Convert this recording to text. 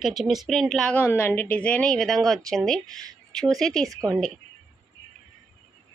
కొంచెం మిస్ప్రింట్ లాగా ఉందండి, డిజైన్ ఈ విధంగా వచ్చింది, చూసి తీసుకోండి.